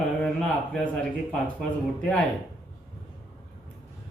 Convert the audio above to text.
सर्वांना आपल्यासारखी पाच पाच बोटे आहेत.